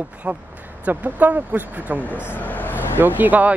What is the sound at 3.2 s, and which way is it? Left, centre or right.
Speech, right.